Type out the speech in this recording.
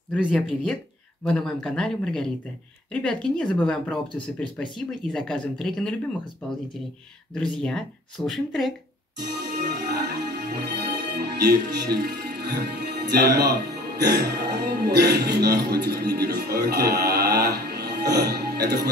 Друзья, привет! Вы на моем канале Маргарита. Ребятки, не забываем про опцию «Супер спасибо» и заказываем треки на любимых исполнителей. Друзья, слушаем трек. Yeah, shit. Дерьмо. Нахуй этих нигеров. Окей. Это.